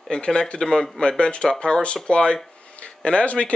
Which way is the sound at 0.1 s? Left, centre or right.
Left.